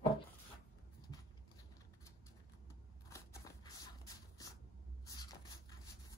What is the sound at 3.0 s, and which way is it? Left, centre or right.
Scissors, centre.